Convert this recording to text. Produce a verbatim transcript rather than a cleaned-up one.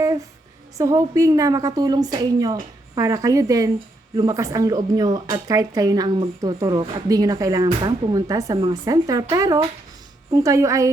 So hoping na makatulong sa inyo para kayo din lumakas ang loob nyo at kahit kayo na ang magtuturok at di nyo na kailangan pang pumunta sa mga center. Pero kung kayo ay